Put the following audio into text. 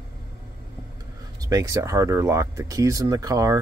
This makes it harder to lock the keys in the car.